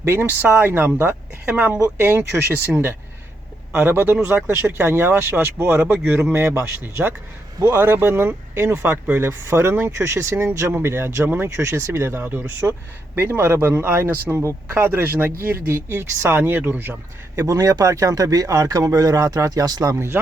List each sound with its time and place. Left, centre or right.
0.0 s speech: right
17.3 s speech: right